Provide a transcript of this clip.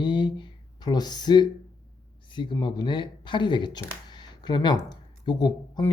플러스 시그마분의 8이 되겠죠. 그러면 요거 확률.